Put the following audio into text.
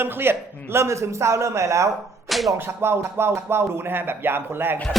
ริ่มเครียด เริ่มจะซึมเศร้าเริ่มอะไรแล้ว ให้ลองชักว่าวชักว่าวชักว่าวดูนะฮะแบบยามคนแรกนะครับ